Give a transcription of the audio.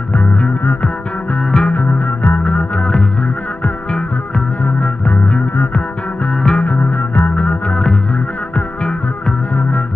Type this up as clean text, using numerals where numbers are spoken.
(no speech)